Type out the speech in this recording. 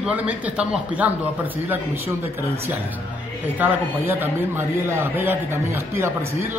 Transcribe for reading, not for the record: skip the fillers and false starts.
Indudablemente estamos aspirando a presidir la Comisión de Credenciales. Está la compañía también Mariela Vega, que también aspira a presidirla.